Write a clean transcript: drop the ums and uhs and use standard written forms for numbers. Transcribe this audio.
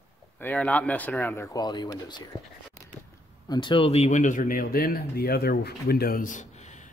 They are not messing around with their quality windows here. Until the windows are nailed in, the other windows